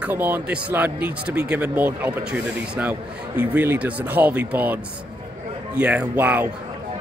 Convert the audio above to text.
Come on, this lad needs to be given more opportunities now. He really does. And Harvey Barnes, yeah, wow.